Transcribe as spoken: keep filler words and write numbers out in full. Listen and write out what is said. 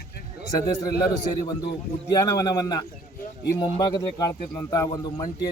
ಸದಸ್ಯರೆಲ್ಲರೂ ಸೇರಿ ಒಂದು ಉದ್ಯಾನವನವನ್ನು ಈ ಮುಂಭಾಗದಲ್ಲಿ ಕಾಣ್ತಿರ್ತಂಥ ಒಂದು ಮಂಟಿಯಲ್ಲಿ.